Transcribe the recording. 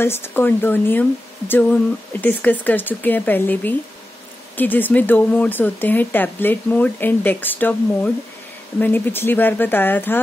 First कॉन्डोनियम जो हम discuss कर चुके हैं पहले भी, कि जिसमें दो मोड्स होते हैं, tablet mode and desktop mode. मैंने पिछली बार बताया था।